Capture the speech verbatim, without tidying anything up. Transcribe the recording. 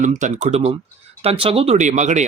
தன் குடும்பம் தன் சகோதரருடைய மகனை.